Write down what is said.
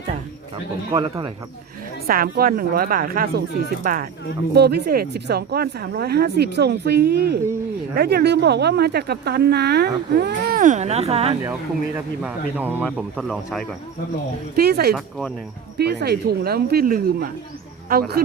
จ้ะ ครับผมก้อนละเท่าไหร่ครับ 3ก้อน100 บาท ค่าส่ง 40 บาท โปรพิเศษ 12 ก้อน 350 ส่งฟรี แล้วอย่าลืมบอกว่ามาจากกัปตันนะ ครับผม นะคะ เดี๋ยวพรุ่งนี้ถ้าพี่มาพี่ต้องเอามาผมทดลองใช้ก่อน พี่ใส่ สักก้อนหนึ่ง พี่ใส่ถุงแล้วพี่ลืมอ่ะ เอาขึ้น